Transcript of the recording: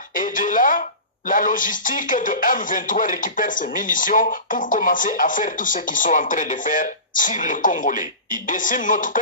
Et de là, la logistique de M23 récupère ses munitions pour commencer à faire tout ce qu'ils sont en train de faire sur le Congolais. Ils déciment notre